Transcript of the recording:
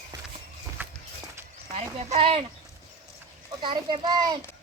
કારી પેપણ, ઓ કારી પેપણ.